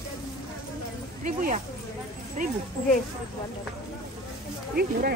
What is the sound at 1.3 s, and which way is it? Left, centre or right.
Speech, right.